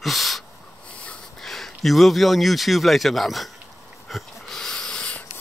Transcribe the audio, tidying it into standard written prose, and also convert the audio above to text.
You will be on YouTube later, ma'am.